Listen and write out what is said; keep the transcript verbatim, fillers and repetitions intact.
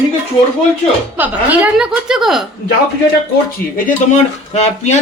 চোর বলছো? বাবা, কি রান্না করছো গো? যাও কিছু একটা করছি। এই যে তোমার পেঁয়াজ।